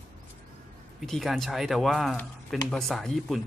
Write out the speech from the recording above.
วิธีการใช้แต่ว่าเป็นภาษาญี่ปุ่น